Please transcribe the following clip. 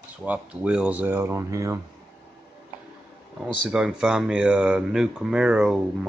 Swap the wheels out on him. I want to see if I can find me a new Camaro.